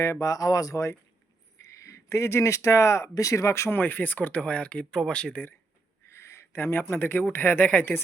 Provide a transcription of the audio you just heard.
বা আওয়াজ হয়। তো এই জিনিসটা বেশিরভাগ সময় ফেস করতে হয় আর কি প্রবাসীদের। তাই আমি আপনাদেরকে উঠে দেখাইতেছি।